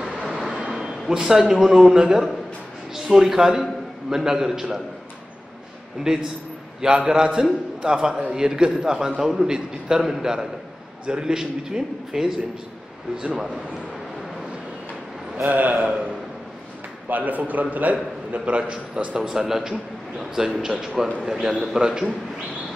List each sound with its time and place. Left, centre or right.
0.0 s vehicle: centre
1.0 s a man's voice: centre
6.0 s a man's voice: centre
15.4 s a man's voice: right
17.1 s a man's voice: right
19.1 s a man's voice: centre
21.3 s a man's voice: centre